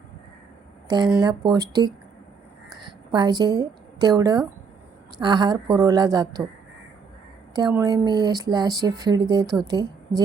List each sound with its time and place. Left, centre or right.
0.9 s speech: centre
3.1 s a woman's voice: centre
7.5 s speech: centre